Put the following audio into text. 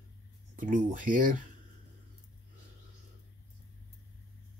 Glue here.